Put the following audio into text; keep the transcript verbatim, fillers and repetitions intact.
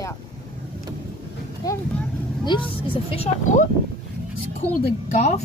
Out. This is a fish I caught. It's called a gar.